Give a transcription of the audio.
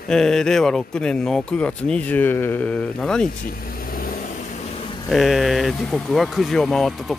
令和6年の9月27日、時刻は9時を回ったと。